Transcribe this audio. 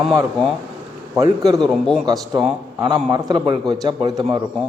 இருக்கும். பழுக்கிறது ரொம்பவும் கஷ்டம். ஆனால் மரத்தில் பழுக்க வச்சா பழுத்த மாதிரி இருக்கும்.